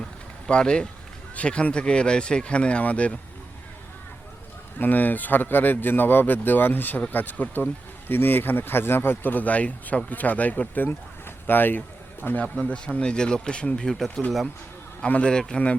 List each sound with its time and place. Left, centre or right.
0.4 s speech: centre
4.8 s speech: left
12.5 s speech: left
15.0 s speech: left